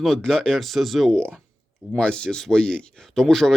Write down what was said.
Для РСЗО в масі своїй. Тому що